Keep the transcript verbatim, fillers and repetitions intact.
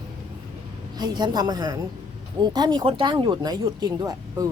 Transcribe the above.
ให้ฉันทำอาหาร ถ้ามีคนจ้างหยุดนะหยุดจริงด้วยเออ